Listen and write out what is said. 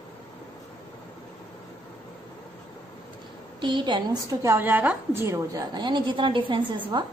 T tends to क्या हो जाएगा, जीरो हो जाएगा, यानी जितना डिफरेंसेस हुआ।